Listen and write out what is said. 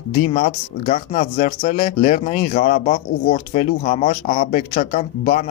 դիմաց գաղտնազերծել է Լեռնային Ղարաբաղ ուղղորդվելու համար ահաբեկչական